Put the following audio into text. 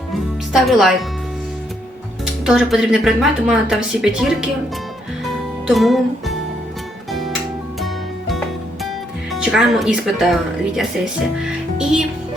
Ставлю лайк. Тоже потрібний предмет, у мене там всі п'ятірки, тому чекаємо іспита літня сесія. І